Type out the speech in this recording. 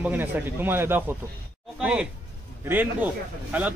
बघण्यासाठी तुम्हाला दाखवतो. काय रेनबो ह्याला.